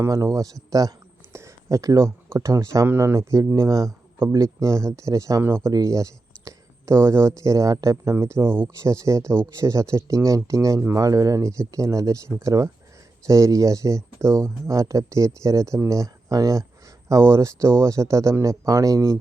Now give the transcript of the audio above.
સામાન હોવા છતાં એટલો કઠણ સામનાની ભીડમાં પબ્લિકને અત્યારે સામનો કરી રહ્યા છે. તો જો અત્યારે આ ટાઈપના મિત્રો વૃક્ષ છે, તો વૃક્ષ સાથે ટીંગાઈને ટીંગાઈને માળવેલાની જગ્યાના દર્શન કરવા જઈ રહ્યા છે. તો આ ટાઈપથી અત્યારે તમને અહીંયા આવો રસ્તો હોવા છતાં તમને પાણીની.